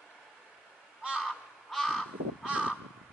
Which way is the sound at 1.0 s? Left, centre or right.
Centre.